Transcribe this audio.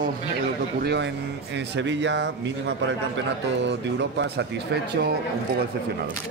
Lo que ocurrió en Sevilla, mínima para el Campeonato de Europa, satisfecho, un poco decepcionado.